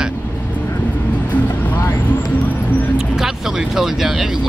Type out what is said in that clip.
Cops told me to tone it down anyway.